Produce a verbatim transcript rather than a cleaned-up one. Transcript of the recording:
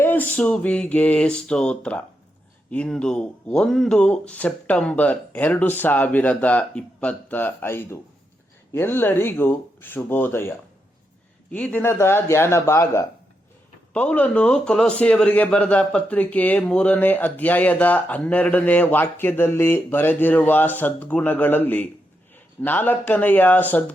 ಯೇಸುವಿಗೆ ಸ್ತೋತ್ರ. ಇಂದು ಒಂದು ಸೆಪ್ಟೆಂಬರ್ ಎರಡು ಸಾವಿರದ ಇಪ್ಪತ್ತ ಐದು. ಎಲ್ಲರಿಗೂ ಶುಭೋದಯ. ಈ ದಿನದ ಧ್ಯಾನ ಭಾಗ ಪೌಲನು ಕೊಲೊಸ್ಸೆಯವರಿಗೆ ಬರೆದ ಪತ್ರಿಕೆ ಮೂರನೇ ಅಧ್ಯಾಯದ ಹನ್ನೆರಡನೇ ವಾಕ್ಯದಲ್ಲಿ ಬರೆದಿರುವ ಸದ್ಗುಣಗಳಲ್ಲಿ ನಾಲ್ಕನೆಯ ಸದ್ಗುಣ.